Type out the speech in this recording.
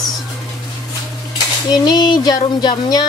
Ini jarum jamnya.